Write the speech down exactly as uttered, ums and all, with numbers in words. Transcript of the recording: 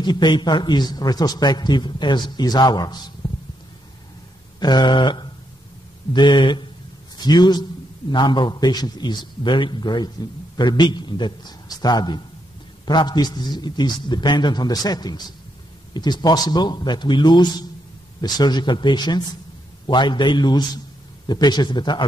Paper is retrospective, as is ours. Uh, the fused number of patients is very great, very big in that study. Perhaps this is, it is dependent on the settings. It is possible that we lose the surgical patients while they lose the patients that are